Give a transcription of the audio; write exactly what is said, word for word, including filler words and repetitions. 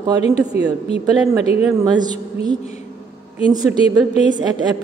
According to Fayol, people and material must be in suitable place at.